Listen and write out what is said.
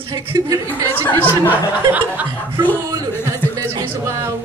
Like मेरो imagination role हुन थाल्छ, इमेजिनेसन वा।